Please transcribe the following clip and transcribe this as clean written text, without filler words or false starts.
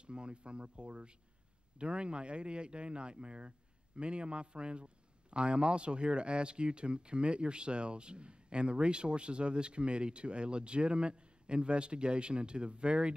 Testimony from reporters. During my 88-day nightmare, many of my friends. I am also here to ask you to commit yourselves and the resources of this committee to a legitimate investigation into the very